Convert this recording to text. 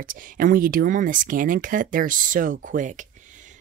And when you do them on the ScanNCut, they're so quick.